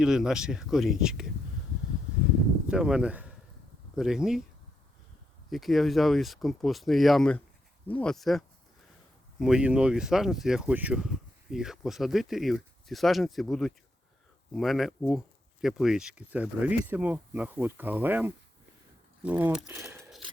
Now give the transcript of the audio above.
Наші корінчики. Це у мене перегній, який я взяв із компостної ями. Ну, а це мої нові саджанці. Я хочу їх посадити, і ці саджанці будуть у мене у тепличці. Це Бравісімо, находка ОМ. Ну, от.